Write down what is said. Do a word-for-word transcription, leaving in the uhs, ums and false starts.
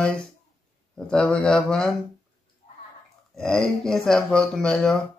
Mas eu tava gravando. E aí, quem sabe volto melhor.